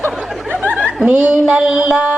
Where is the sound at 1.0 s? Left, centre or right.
Centre.